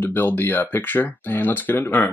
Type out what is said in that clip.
To build the picture, and let's get into it. All right.